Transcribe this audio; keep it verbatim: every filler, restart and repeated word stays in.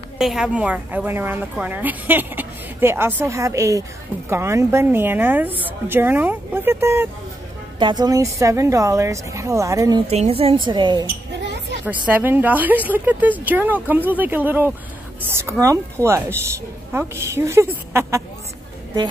They have more. I went around the corner. They also have a Gone Bananas journal. Look at that. That's only seven dollars. I got a lot of new things in today. For seven dollars, look at this journal. It comes with like a little Scrump plush. How cute is that? They